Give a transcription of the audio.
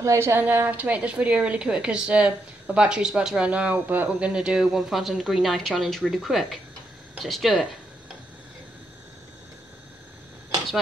Later, and I have to make this video really quick because my battery's about to run out, but we're going to do 1000 degree knife challenge really quick. So let's do it. This might